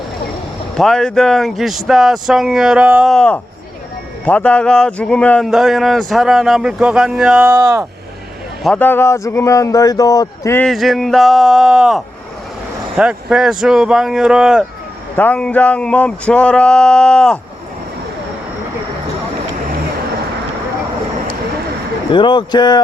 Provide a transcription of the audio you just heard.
바이든 기시다 성열아, 바다가 죽으면 너희는 살아남을 것 같냐? 바다가 죽으면 너희도 뒤진다. 핵폐수 방류를 당장 멈추어라. 이렇게.